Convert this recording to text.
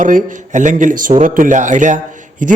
അല്ലെങ്കിൽ സൂറത്തുൽ അഅ്ല.